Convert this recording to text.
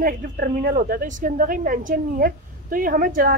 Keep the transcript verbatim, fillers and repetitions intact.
Negative terminal होता है। तो इसके अंदर कहीं मेंशन नहीं है, तो ये हमें जला।